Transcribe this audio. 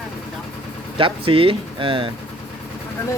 จับสีเออ มันก็เลย